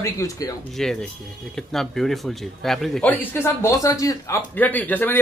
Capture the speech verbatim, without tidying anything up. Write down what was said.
Use किया हूँ। ये देखिए, ये कितना ब्यूटीफुल चीज फैब्रिक देखिए। और इसके साथ बहुत सारा चीज आप जैसे मैंने।